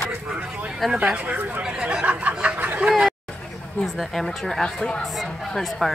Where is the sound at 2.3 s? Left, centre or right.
Centre.